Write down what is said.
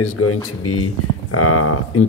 Is going to be.